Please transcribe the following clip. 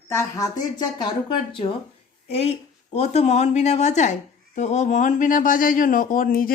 তার হাতের যা কারুকার্য, এই ও তো মোহনবীণা বাজায়, তো ও মোহনবীণা বাজায় জন্য ওর নিজের।